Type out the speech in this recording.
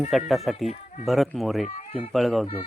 कट्टासाठी Bharat More, Pimpalgaon Jog.